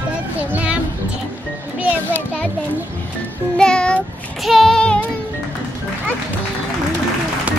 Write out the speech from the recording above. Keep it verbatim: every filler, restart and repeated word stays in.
The mountain, river, the mountain.